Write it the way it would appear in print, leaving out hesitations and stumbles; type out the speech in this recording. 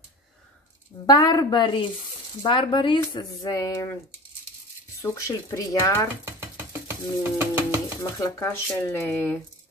ברבריס. ברבריס זה סוג של פרי יער ממחלקה של.